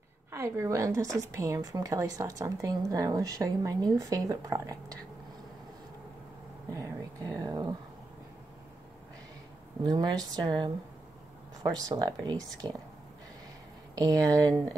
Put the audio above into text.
Hi everyone, this is Pam from Kelly's Thoughts on Things, and I want to show you my new favorite product. There we go. Lumirus Serum for Celebrity Skin. And